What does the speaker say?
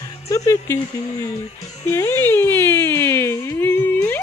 Yay!